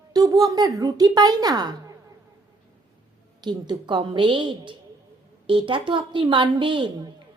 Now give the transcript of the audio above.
তবু আমরা রুটি পাই না। কিন্তু কমরেড, এটা তো আপনি মানবেন।